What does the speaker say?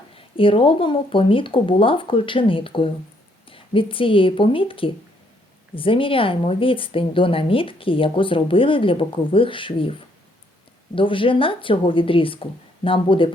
І робимо помітку булавкою чи ниткою. Від цієї помітки заміряємо відстань до намітки, яку зробили для бокових швів. Довжина цього відрізку нам буде